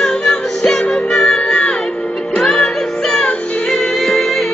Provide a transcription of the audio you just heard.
I'm ashamed of my life because you set me.